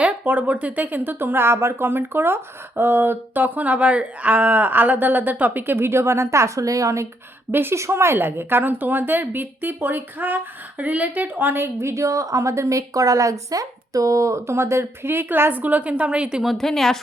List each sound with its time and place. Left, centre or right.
0.0 s a woman's voice: right
7.5 s a woman's voice: right
7.8 s a woman's voice: right; by 16.4 s centre
16.4 s speech: centre